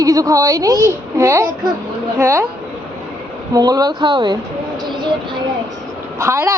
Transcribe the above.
কিছু খাওয়াইনি? হ্যাঁ হ্যাঁ, মঙ্গলবার খাওয়াবে। Fried rice.